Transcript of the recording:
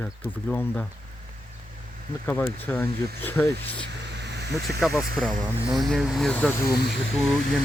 Jak to wygląda. No kawałek trzeba będzie przejść. No ciekawa sprawa. No nie zdarzyło mi się tu, nie.